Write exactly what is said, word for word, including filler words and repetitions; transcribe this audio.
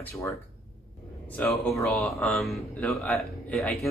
Extra work. So overall, um, though I, I guess.